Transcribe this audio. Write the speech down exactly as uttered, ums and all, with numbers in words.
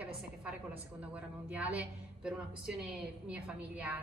Avesse a che fare con la seconda guerra mondiale per una questione mia familiare.